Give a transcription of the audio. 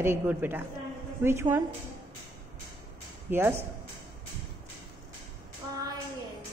Very good, beta. Which one? Yes. Lion.